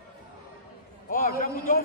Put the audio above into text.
Ó, já mudou.